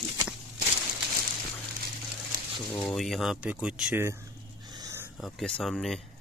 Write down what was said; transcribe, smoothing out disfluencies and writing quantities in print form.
तो यहाँ पे कुछ आपके सामने।